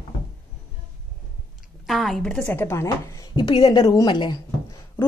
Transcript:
ഇവിടുത്തെ സെറ്റപ്പാണ്. ഇപ്പോൾ ഇതെന്റെ റൂമല്ലേ.